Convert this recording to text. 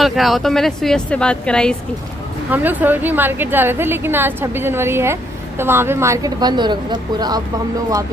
कराओ, तो मैंने सुयश से बात कराई इसकी। हम लोग सरोजनी मार्केट जा रहे थे, लेकिन आज 26 जनवरी है तो वहाँ पे मार्केट बंद हो रखा था पूरा। अब हम लोग वापस।